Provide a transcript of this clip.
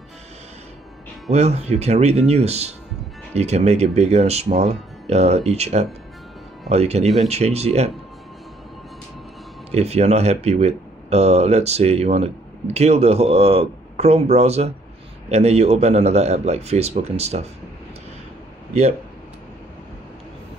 Well, you can read the news. You can make it bigger and smaller, each app, or you can even change the app. If you're not happy with, let's say you want to kill the Chrome browser, and then you open another app like Facebook and stuff. Yep.